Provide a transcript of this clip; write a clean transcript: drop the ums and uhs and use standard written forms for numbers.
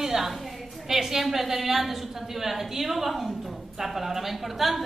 Que siempre determinante, sustantivo y adjetivo va junto. La palabra más importante.